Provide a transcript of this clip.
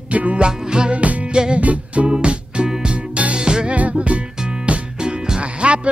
It right, yeah. Yeah. I happen.